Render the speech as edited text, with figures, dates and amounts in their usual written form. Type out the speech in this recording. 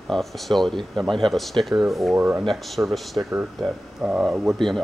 facility that might have a sticker or a NextService sticker that would be in the